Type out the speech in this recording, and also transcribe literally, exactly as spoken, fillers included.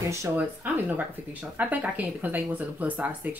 Shorts. I don't even know if I can fit these shorts. I think I can because they was in the plus size section.